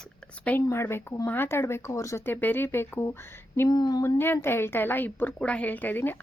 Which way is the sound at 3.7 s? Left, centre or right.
Left.